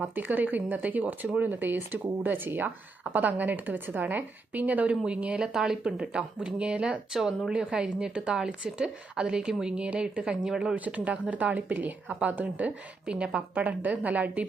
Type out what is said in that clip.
മത്തിക്കറിയൊക്കെ ഇന്നത്തേക്ക് കുറച്ചും കൂടി ഒന്ന് ടേസ്റ്റ് കൂടുക ചെയ്യുക. അപ്പോൾ അതങ്ങനെ എടുത്ത് വെച്ചതാണ്. പിന്നെ അതൊരു മുരിങ്ങയില താളിപ്പുണ്ട് കേട്ടോ. മുരിങ്ങയില ചുവന്നുള്ളിയൊക്കെ അരിഞ്ഞിട്ട് താളിച്ചിട്ട് അതിലേക്ക് മുരിങ്ങയില ഇട്ട് കഞ്ഞിവെള്ളം ഒഴിച്ചിട്ടുണ്ടാക്കുന്നൊരു താളിപ്പില്ലേ, അപ്പോൾ അതുണ്ട്. പിന്നെ പപ്പടമുണ്ട്, നല്ല.